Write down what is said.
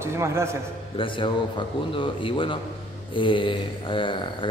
Muchísimas gracias. Gracias a vos, Facundo. Y bueno,